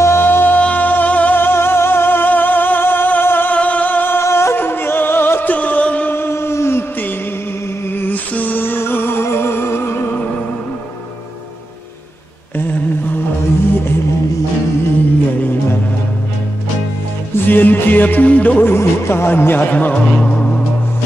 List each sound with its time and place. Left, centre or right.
0.0 s music: left
0.6 s music: left
3.5 s music: left
4.2 s music: left
6.1 s a sound: left
7.9 s music: left
12.5 s mantra: left
17.5 s music: left
18.7 s music: left
19.9 s music: centre